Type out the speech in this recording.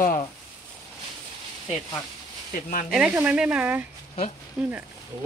ก็ เศษผักเศษมัน ไอ้นั่นทำไมไม่มา ฮะ นู่นน่ะ